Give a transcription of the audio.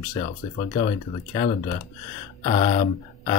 Themselves. If I go into the calendar,